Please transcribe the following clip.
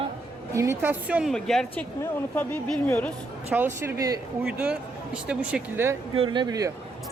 İmitasyon mu, gerçek mi onu tabii bilmiyoruz. Çalışır bir uydu işte bu şekilde görünebiliyor.